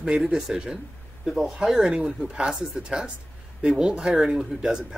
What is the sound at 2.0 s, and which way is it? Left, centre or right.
Speech, right.